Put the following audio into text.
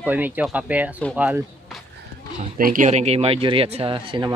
Po medyo kape, asukal. Thank you rin kay Marjorie at sa sinama.